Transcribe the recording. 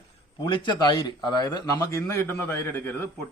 പുളിച്ച തൈര്, അതായത് നമുക്ക് ഇന്ന് കിട്ടുന്ന തൈര് എടുക്കരുത്.